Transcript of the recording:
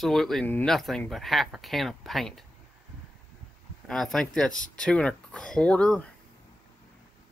Absolutely nothing but half a can of paint. I think that's 2 1/4.